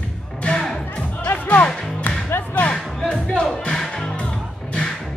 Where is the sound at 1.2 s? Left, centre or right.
Left.